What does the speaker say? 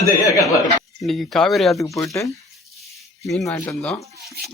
இன்றைக்கி காவேரி ஆற்றுக்கு போயிட்டு மீன் வாங்கிட்டு வந்தோம்.